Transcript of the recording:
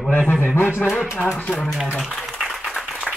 村井先生、もう一度大きな拍手をお願いいたします。